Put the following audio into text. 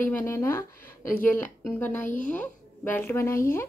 मैंने ना ये लाइन बनाई है, बेल्ट बनाई है।